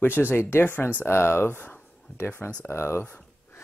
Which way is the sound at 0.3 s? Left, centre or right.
Left.